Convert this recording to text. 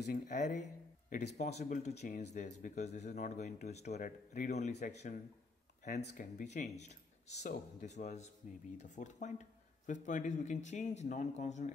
Using array, it is possible to change this because this is not going to store at read-only section, hence can be changed. So this was maybe the fourth point. Fifth point is we can change non-constant.